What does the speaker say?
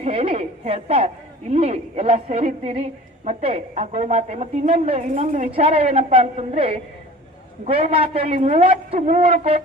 ಹೇಳ್ತಾ ಇಲ್ಲಿ ಎಲ್ಲ ಸೇರಿದ್ದೀರಿ. ಮತ್ತೆ ಆ ಗೋಮಾತೆ, ಮತ್ತೆ ಇನ್ನೊಂದು ವಿಚಾರ ಏನಪ್ಪಾ ಅಂತಂದ್ರೆ, ಗೋಮಾತೆಯಲ್ಲಿ 33 ಕೋಟಿ.